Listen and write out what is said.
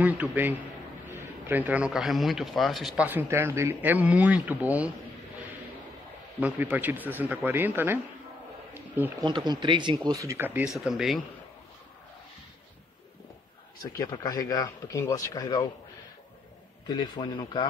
Muito bem para entrar no carro, é muito fácil. O espaço interno dele é muito bom. Banco bipartido 60/40, né? Conta com 3 encostos de cabeça também. Isso aqui é para carregar, para quem gosta de carregar o telefone no carro.